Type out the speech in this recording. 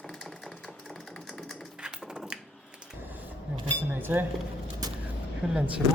됐으면 이제 휠렌치로.